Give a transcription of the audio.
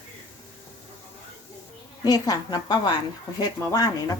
นี่ค่ะน้ำปลาหวานเฮ็ดมาว่านี่เนาะ